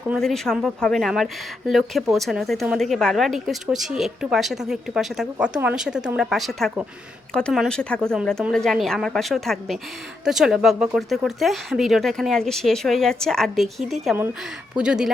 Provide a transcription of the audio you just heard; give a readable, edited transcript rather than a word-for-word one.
কোনোদিনই সম্ভব হবে না আমার লক্ষ্যে পৌঁছানো। তাই তোমাদেরকে বারবার রিকোয়েস্ট করছি, একটু পাশে থাকো, একটু পাশে থাকো। কত মানুষের তো তোমরা পাশে থাকো, কত মানুষে থাকো তোমরা, তোমরা জানি আমার পাশেও থাকবে। তো চলো বকবক করতে করতে ভিডিওটা এখানে আজকে শেষ হয়ে যাচ্ছে। আর দেখিয়ে দিই কেমন পুজো দিলাম।